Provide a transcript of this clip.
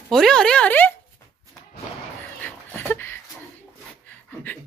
अरे अरे अरे.